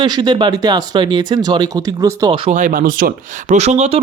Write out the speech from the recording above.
প্রতিবেশীদের বাড়িতে আশ্রয় নিয়েছেন ঝড়ে ক্ষতিগ্রস্ত অসহায় মানুষজন। প্রসঙ্গত,